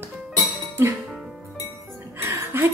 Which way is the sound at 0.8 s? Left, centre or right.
Right.